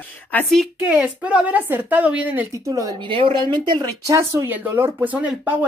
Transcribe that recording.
Así que espero haber acertado bien en el título del video. Realmente el rechazo y el dolor pues son el power.